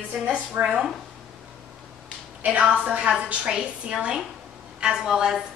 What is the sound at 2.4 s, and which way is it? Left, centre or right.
Speech, right.